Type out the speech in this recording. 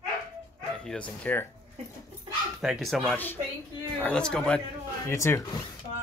Yeah, he doesn't care. Thank you so much. Thank you. All right, let's go, bud. You too. Bye.